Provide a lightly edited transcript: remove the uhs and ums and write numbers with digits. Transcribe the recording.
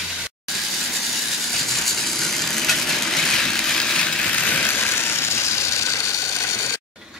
(no speech)